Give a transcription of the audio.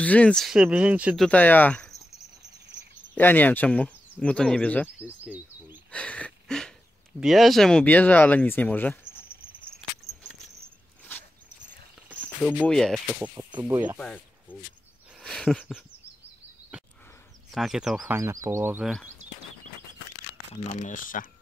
Brzęczy, brzęczy tutaj, a ja nie wiem, czemu mu to nie bierze. Wszystkie i chuj. Bierze mu, bierze, ale nic nie może. Próbuję jeszcze chłopak, próbuję. Takie to fajne połowy. Tam mamy jeszcze.